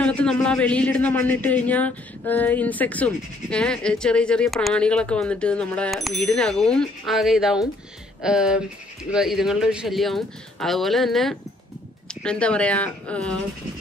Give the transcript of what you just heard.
നമ്മൾ ആ വെളിയിലിടുന്ന മണ്ണിട്ട് കഴിഞ്ഞാൽ ഇൻസെക്ട്സും ചെറിയ ചെറിയ പ്രാണികളൊക്കെ വന്നിട്ട് നമ്മുടെ വീടിനകവും ആകെ ഇതാവും, ഇതുങ്ങളുടെ ഒരു ശല്യമാവും. അതുപോലെ തന്നെ എന്താ പറയുക.